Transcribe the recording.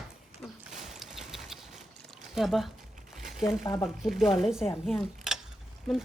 แซ่บปะ แกงปลาบักสุดยอดเลยแซ่บแห้ง มัน